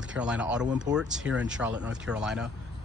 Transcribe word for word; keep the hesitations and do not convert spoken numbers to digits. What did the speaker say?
Carolina Auto Imports here in Charlotte, North Carolina.